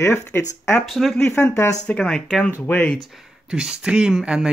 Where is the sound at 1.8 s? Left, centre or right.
Centre.